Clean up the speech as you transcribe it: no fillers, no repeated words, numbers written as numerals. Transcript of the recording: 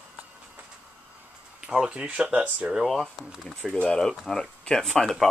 Harlow, can you shut that stereo off? If we can figure that out. I can't find the power.